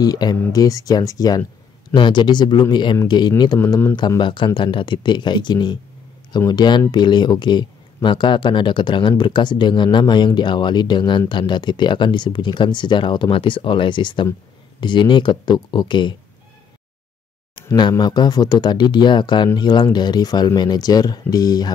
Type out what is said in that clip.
img sekian-sekian. Nah, jadi sebelum img ini teman-teman tambahkan tanda titik kayak gini. Kemudian pilih OK. Maka akan ada keterangan berkas dengan nama yang diawali dengan tanda titik akan disembunyikan secara otomatis oleh sistem. Di sini ketuk OK. Nah, maka foto tadi dia akan hilang dari file manager di